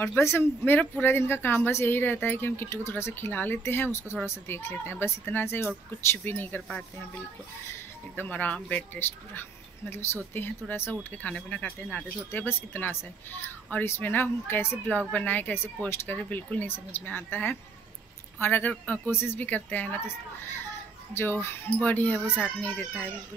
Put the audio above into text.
और बस हम मेरा पूरा दिन का काम बस यही रहता है कि हम किट्टू को थोड़ा सा खिला लेते हैं, उसको थोड़ा सा देख लेते हैं, बस इतना से ही, और कुछ भी नहीं कर पाते हैं बिल्कुल, एकदम आराम, बेड रेस्ट पूरा। मतलब सोते हैं थोड़ा सा, उठ के खाना पीना खाते हैं, नहाते धोते हैं, बस इतना सा ही। और इसमें ना हम कैसे ब्लॉग बनाएं, कैसे पोस्ट करें, बिल्कुल नहीं समझ में आता है। और अगर कोशिश भी करते हैं ना तो जो बॉडी है वो साथ नहीं देता है बिल्कुल।